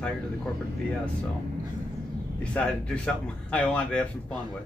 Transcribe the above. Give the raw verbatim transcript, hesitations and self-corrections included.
Tired of the corporate B S, so decided to do something I wanted to have some fun with.